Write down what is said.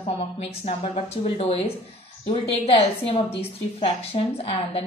Form of mixed number, what you will do is you will take the LCM of these three fractions and then